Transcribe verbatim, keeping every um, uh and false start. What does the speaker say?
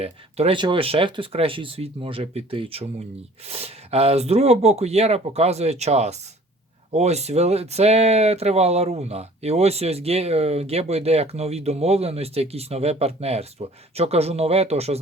До речі, ось ще хтось в кращий світ може піти, чому ні? А з другого боку, Єра показує час. Ось це тривала руна. І ось ось Гебо йде як нові домовленості, якесь нове партнерство. Що кажу нове, то що.